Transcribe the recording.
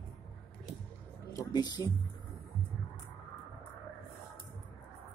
Τον πύχη.